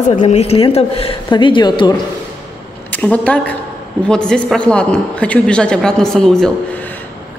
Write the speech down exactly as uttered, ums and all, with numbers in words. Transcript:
Для моих клиентов по видеотур. Вот так, вот здесь прохладно. Хочу бежать обратно в санузел.